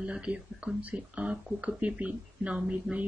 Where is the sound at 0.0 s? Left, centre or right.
Right.